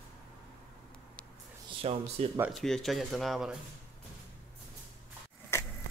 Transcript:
ខ្ញុំសៀតបើកទ្វារចេញទៅណាបាត់ហើយ។